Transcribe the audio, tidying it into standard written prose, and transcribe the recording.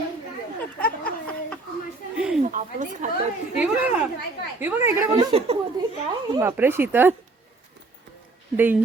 हे बघा, हे बघा, इकडे बघा. बापरे शीतल, डेंजर.